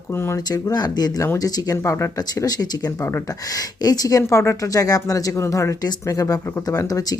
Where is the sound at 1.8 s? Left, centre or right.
Left.